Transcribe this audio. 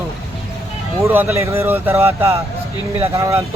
320 రోజుల తర్వాత స్క్రీన్ మీద కనబడంతో.